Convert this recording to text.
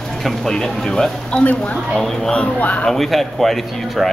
Complete it and do it. Only one? Only one. Oh, wow. And we've had quite a few try.